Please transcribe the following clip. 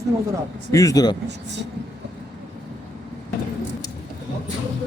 Olur abi. 100 lira.